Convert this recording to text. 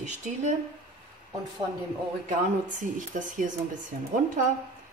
Die Stiele und von dem Oregano ziehe ich das hier so ein bisschen runter.